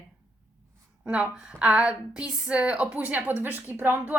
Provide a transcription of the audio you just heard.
No, a PiS opóźnia podwyżki prądu.